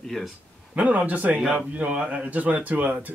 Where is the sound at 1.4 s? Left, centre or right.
Centre.